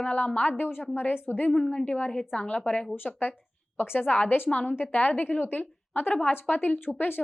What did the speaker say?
मात देऊ शकणारे सुधीर मुनगंटीवार हे चांगला पर्याय होऊ शकतात. पक्षाचा आदेश मानून ते तयार देखील होतील. मात्र भाजपातील छुपे